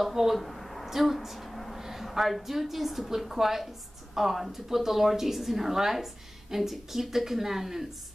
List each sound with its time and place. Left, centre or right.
0.0 s a woman's voice: centre
0.4 s a sound: centre
1.8 s a woman's voice: centre